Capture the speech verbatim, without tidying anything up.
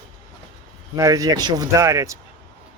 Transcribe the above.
Навіть якщо вдарять.